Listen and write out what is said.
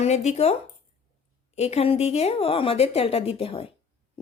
সামনের দিকেও এখান দিকেও আমাদের তেলটা দিতে হয়।